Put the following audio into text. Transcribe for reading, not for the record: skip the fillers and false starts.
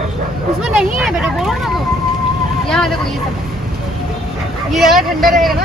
उसमें नहीं है बेटा, बोलो ना तो। यहाँ देखो ये सब, ये ज़्यादा ठंडा रहेगा ना।